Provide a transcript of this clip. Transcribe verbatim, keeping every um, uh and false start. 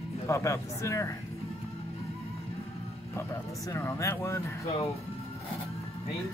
Pop out the center. Pop out the center on that one. So,